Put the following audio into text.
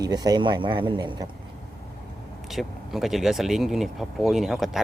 ไปใส่ไม้มาให้มันแน่นครับ ชึบมันก็จะเหลือสลิงอยู่นี่พอโปอยู่นี่เขาก็ตัด